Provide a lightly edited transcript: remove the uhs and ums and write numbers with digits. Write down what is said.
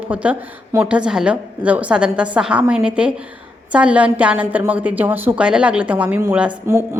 होतं मोठं झालं. साधारणतः 6 महिने ते चाललं आणि त्यानंतर मग ते जेव्हा सुकायला लागलं तेव्हा मी.